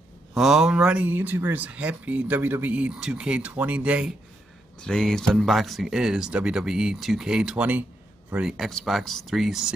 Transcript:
Alrighty, YouTubers, happy WWE 2K20 day. Today's unboxing is WWE 2K20 for the Xbox 360.